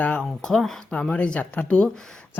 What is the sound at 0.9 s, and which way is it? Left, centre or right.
Speech, left.